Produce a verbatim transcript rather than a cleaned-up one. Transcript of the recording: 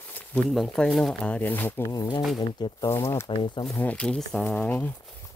บุญบังไฟนออาเดือนหกยิ่งใหญ่เดือนเจ็ดต่อมาไปสำแหผีสาง